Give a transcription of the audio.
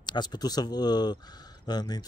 Ați putut să